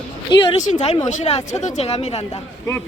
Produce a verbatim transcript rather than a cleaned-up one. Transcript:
이 어르신 잘 모시라. 첫번째 감이란다.